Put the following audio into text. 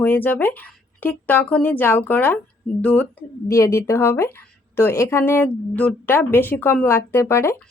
হয়ে যাবে, ঠিক তখনই জাল করা দুধ দিয়ে দিতে হবে। তো এখানে দুধটা বেশি কম লাগতে পারে।